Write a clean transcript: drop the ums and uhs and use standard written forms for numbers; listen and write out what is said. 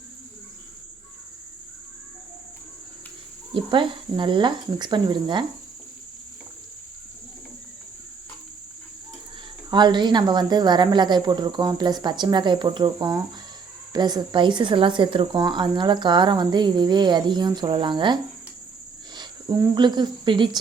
இப்போ நல்லா மிக்ஸ் பண்ணி விடுங்க. ஆல்ரெடி நம்ம வந்து வரமிளகாய் போட்டிருக்கோம், ப்ளஸ் பச்சை மிளகாய் போட்டிருக்கோம், ப்ளஸ் ஸ்பைசஸ் எல்லாம் சேர்த்துருக்கோம். அதனால காரம் வந்து இதுவே அதிகம்னு சொல்லலாங்க. உங்களுக்கு பிடிச்ச